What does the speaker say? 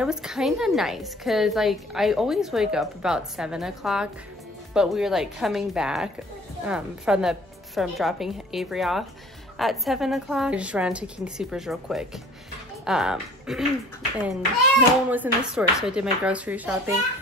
It was kind of nice because like I always wake up about 7 o'clock, but we were like coming back from dropping Avrie off at 7 o'clock. I just ran to King Soopers real quick. And no one was in the store, so I did my grocery shopping.